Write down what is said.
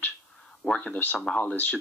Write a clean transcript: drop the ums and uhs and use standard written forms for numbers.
Work in their summer holidays. Should.